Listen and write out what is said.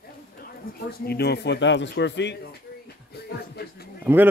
You doing 4,000 square feet? I'm gonna.